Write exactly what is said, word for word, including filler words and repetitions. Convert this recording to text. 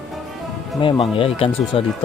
Memang ya ikan susah di.